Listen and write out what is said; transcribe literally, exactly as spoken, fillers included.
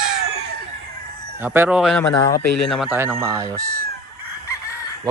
Ah, pero okay naman, nakakapili naman tayo ng maayos.